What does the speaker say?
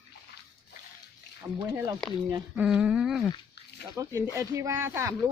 ทำบ๊วยให้เรากินไง อืม เราก็กินไอ้ที่ว่าสามลูก